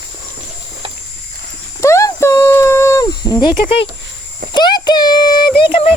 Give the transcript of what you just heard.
Tonton! Hindi ka kay Tata! Hindi ka.